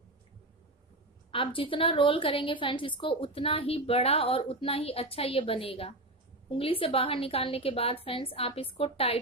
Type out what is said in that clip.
आप जितना रोल करेंगे फ्रेंड्स इसको उतना ही बड़ा और उतना ही अच्छा ये बनेगा। उंगली से बाहर निकालने के बाद फ्रेंड्स आप इसको टाइट।